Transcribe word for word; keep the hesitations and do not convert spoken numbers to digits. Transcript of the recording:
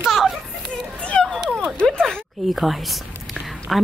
Okay, you guys. I'm